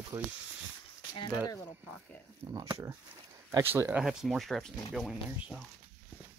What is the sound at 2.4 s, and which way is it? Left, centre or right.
Speech, right.